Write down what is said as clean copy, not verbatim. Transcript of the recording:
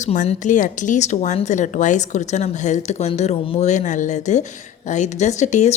Monthly at least once இல்லை twice குடித்தா நம்ம ஹெல்த்துக்கு வந்து ரொம்பவே நல்லது. இது ஜஸ்ட் டேஸ்ட்.